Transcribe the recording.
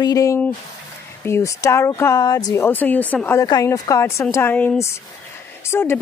Reading. We use tarot cards. We also use some other kind of cards sometimes. So